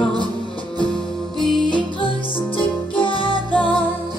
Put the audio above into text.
Being close together.